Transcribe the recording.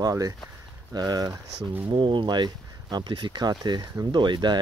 Sunt mult mai amplificate în doi. De-aia.